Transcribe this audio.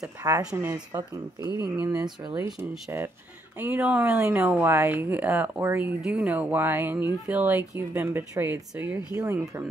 The passion is fucking fading in this relationship, and you don't really know why, or you do know why, and you feel like you've been betrayed, so you're healing from